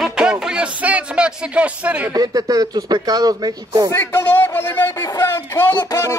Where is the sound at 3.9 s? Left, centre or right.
Left.